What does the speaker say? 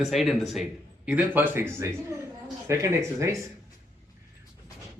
Side, இந்த side. இது first exercise. Second exercise.